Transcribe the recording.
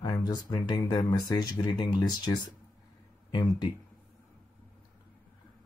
I am just printing the message greeting list is empty.